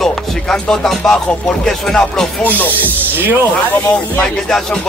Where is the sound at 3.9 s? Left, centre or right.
Left.